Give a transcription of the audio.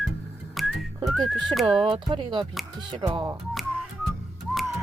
그렇게 싫어. 털이가 빗기 싫어.